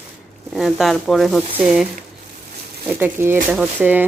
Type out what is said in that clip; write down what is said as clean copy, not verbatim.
তারপরে হচ্ছে এটা কি, এটা হচ্ছে।